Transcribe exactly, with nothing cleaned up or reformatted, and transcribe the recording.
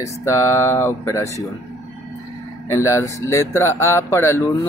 Esta operación. En la letra A para el uno.